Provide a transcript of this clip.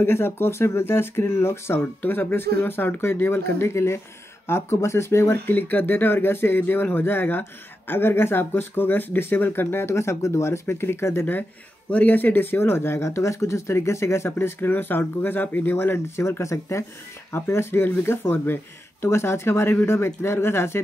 Gas आपको option मिलता है screen lock sound. तो गैस अपने screen lock sound को इनेबल करने के लिए आपको बस इस पर एक बार क्लिक कर देना है और गैस ये इनेबल हो जाएगा। अगर गैस आपको इसको गैस डिसेबल करना है तो गैस आपको दोबारा इस पर क्लिक कर देना है और गैस ये डिसेबल हो जाएगा। तो गैस कुछ इस तरीके से गैस अपने screen lock sound को गैस आप enable and disable कर सकते हैं अपने गैस रियलमी के फ़ोन में। तो बस आज के हमारे वीडियो में इतना है और गैस आज से।